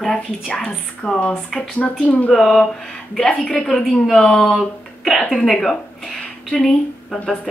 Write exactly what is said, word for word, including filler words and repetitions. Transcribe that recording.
Graficiarsko, sketchnotingo, graphic recordingo kreatywnego, czyli pan